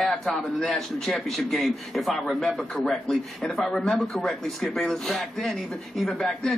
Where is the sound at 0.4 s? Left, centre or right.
Centre.